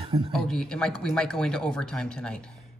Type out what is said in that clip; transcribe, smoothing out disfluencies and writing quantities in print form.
Oh, gee, we might go into overtime tonight.